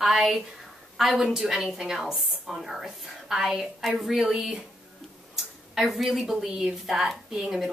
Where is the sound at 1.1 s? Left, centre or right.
Centre.